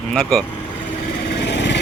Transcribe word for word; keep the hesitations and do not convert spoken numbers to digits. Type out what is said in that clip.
నక్కో.